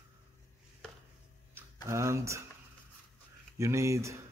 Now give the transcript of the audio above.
And you need